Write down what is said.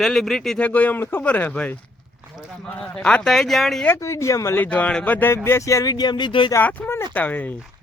Celebrity થઈ ગયો, અમને ખબર હે ભાઈ. આ તો એ જાણી એક વિડીયામાં લીધો, આણે બધા બે ચાર વિડીયામાં લીધો હોય તો હાથમાં નતા આવે.